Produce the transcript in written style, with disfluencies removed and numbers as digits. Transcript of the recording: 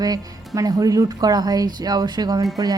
মানে হরিলুট করা হয় অবশ্যই কমেন্ট করে।